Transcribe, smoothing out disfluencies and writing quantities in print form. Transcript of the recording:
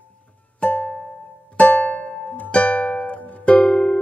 (no speech)